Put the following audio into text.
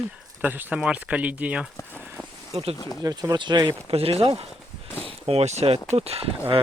Та ж Самарська Лідія. Ну тут я в цьому році вже її позрізав. Ось тут.